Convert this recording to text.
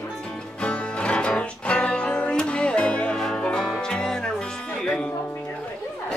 There's treasure in heaven for the generous few.